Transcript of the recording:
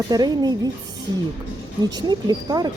Батарейний відсік. Нічник, ліхтарик.